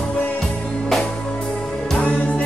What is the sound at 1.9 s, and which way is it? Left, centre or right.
Music, left.